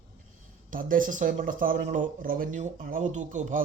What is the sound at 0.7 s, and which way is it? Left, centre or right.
Speech, right.